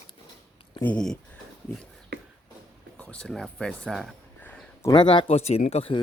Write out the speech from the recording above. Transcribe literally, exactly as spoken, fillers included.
นี่ มี โฆษณาแฟซ่า กรุงรัตนโกสินทร์ก็คือ